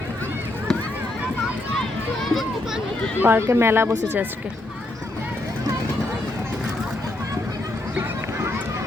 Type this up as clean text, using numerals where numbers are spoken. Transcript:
পার্কে মেলা বসেছে আজকে।